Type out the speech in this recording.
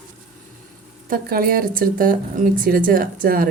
തക്കാളി അരച്ചെടുത്ത മിക്സിയുടെ ജാറിൽ.